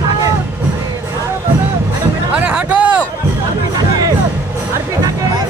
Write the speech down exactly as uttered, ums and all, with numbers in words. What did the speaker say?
अरे हटो।